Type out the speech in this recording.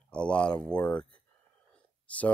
A lot of work. So.